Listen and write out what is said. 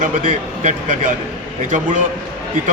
त्या ठिकाणी आले. त्याच्यामुळं तिथं.